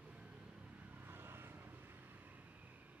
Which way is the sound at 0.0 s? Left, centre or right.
Right.